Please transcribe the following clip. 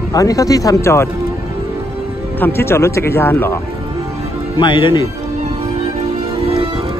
อันนี้เขาที่ทำที่จอดรถจักรยานเหรอ ไม่ด้วยนี่